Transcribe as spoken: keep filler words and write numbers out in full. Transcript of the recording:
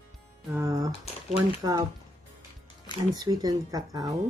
Uh, one cup unsweetened cacao.